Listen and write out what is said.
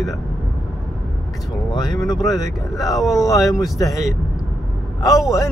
قلت والله من بريدة. قال لا والله مستحيل، أو.